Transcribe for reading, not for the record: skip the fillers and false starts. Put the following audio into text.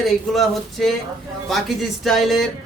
এইগুলো হচ্ছে পাকিজি স্টাইলের।